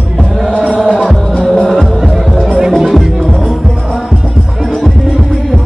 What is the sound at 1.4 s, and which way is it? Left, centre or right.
Music, centre.